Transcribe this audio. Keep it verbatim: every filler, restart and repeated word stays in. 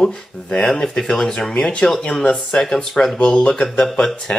Then, if the feelings are mutual, in the second spread, we'll look at the potential.